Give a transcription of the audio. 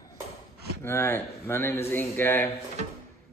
Alright, my name is Ink Guy.